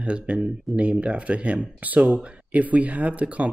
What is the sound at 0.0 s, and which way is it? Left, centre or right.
Speech, right.